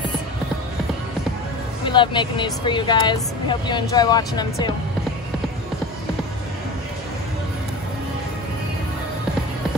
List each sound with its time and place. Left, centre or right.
1.9 s speech: centre